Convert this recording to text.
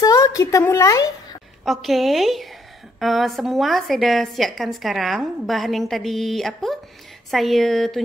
So, kita mulai. Okey. Semua saya dah siapkan sekarang. Bahan yang tadi apa saya tunjuk.